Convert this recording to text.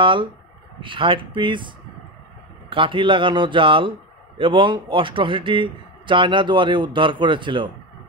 60 piece কাঠি লাগানো জাল এবং 88টি চায়না দুয়ারি উদ্ধার করেছিল।